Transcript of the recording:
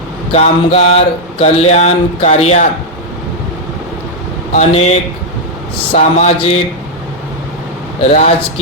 कामगार कल्याण कार्यात अनेक सामाजिक, राजकीय.